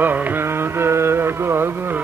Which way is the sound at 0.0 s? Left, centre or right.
Right.